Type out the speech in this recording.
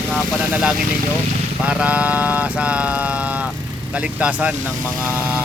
Pananalangin ninyo para sa kaligtasan ng mga